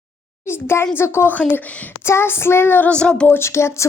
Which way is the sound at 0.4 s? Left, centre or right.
Left.